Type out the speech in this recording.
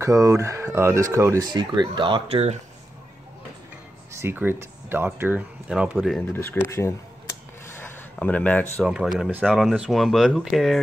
Code. This code is Secret Doctor. Secret Doctor, and I'll put it in the description. I'm in a match, so I'm probably gonna miss out on this one, but who cares?